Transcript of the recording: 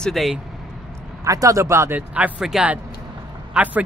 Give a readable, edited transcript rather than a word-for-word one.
Yesterday, I thought about it. I forgot.